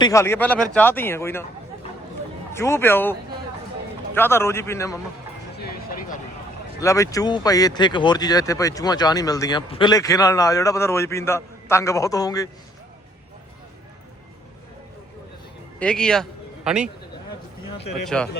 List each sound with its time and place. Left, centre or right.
0.0 s speech: centre
2.5 s speech: centre
5.5 s a sound: left
6.7 s speech: centre
15.8 s a man's voice: centre
18.0 s a man's voice: centre